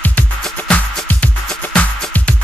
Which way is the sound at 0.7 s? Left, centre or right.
Left.